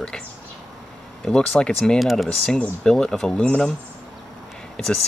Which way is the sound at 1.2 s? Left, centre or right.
Centre.